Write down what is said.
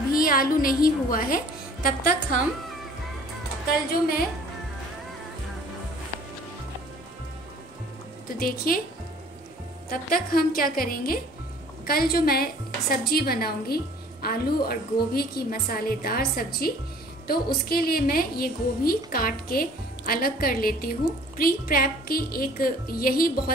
अभी आलू नहीं हुआ है तब तक हम कल जो मैं तो देखिए तब तक हम क्या करेंगे, कल जो मैं सब्जी बनाऊंगी आलू और गोभी की मसालेदार सब्जी, तो उसके लिए मैं ये गोभी काट के अलग कर लेती हूँ। प्री प्रेप की एक यही बहुत।